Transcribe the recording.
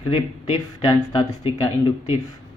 Deskriptif dan statistika induktif.